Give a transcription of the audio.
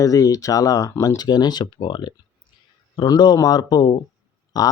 ఇది చాలా మంచిగానే చెప్పుకోవాలి. రెండవ మార్పు.